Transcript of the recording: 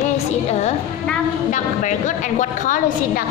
Yes, it's a duck. Duck. Very good. And what color is it duck?